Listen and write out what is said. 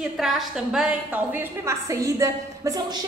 Atrás também, talvez, mesmo à saída, mas é um cheiro.